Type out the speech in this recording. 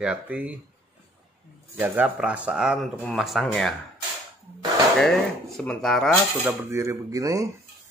Hati-hati, jaga perasaan untuk memasangnya. Oke, sementara sudah berdiri begini.